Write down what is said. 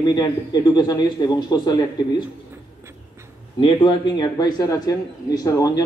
Eminent educationist এবং social activist. Networking adviser আছেন mister Anjan.